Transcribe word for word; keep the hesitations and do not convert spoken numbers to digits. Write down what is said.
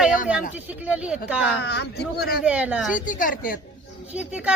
एवढी आमची शिकलेली आहेत का नोकरी द्यायला? शेती करतात. शेती.